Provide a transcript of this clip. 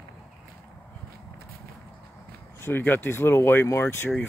So you got these little white marks here. You